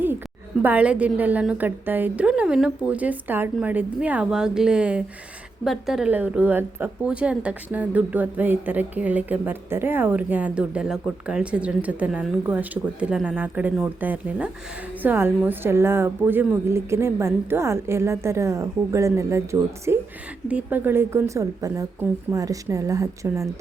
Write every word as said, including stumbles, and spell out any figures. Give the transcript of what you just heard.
ಬಾಳೆ ದಿಂಡೆಲ್ಲನೂ ಕಟ್ತಾಯಿದ್ರು. ನಾವಿನ್ನೂ ಪೂಜೆ ಸ್ಟಾರ್ಟ್ ಮಾಡಿದ್ವಿ, ಆವಾಗಲೇ ಬರ್ತಾರಲ್ಲ ಇವರು, ಅಥವಾ ಪೂಜೆ ಅಂದ ತಕ್ಷಣ ದುಡ್ಡು ಅಥವಾ ಈ ಥರ ಕೇಳಲಿಕ್ಕೆ ಬರ್ತಾರೆ. ಅವ್ರಿಗೆ ಆ ದುಡ್ಡೆಲ್ಲ ಕೊಟ್ಟು ಕಳ್ಸಿದ್ರು ಅನ್ಸುತ್ತೆ, ನನಗೂ ಅಷ್ಟು ಗೊತ್ತಿಲ್ಲ, ನಾನು ಆ ಕಡೆ ನೋಡ್ತಾ ಇರಲಿಲ್ಲ. ಸೊ ಆಲ್ಮೋಸ್ಟ್ ಎಲ್ಲ ಪೂಜೆ ಮುಗಿಲಿಕ್ಕೇ ಬಂತು. ಎಲ್ಲ ಥರ ಹೂಗಳನ್ನೆಲ್ಲ ಜೋಡಿಸಿ ದೀಪಗಳಿಗೊಂದು ಸ್ವಲ್ಪ ಕುಂಕುಮ ಅರಿಶಿನ ಎಲ್ಲ ಹಚ್ಚೋಣ ಅಂತ.